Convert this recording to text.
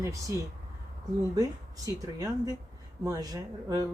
Всі клумби, всі троянди майже.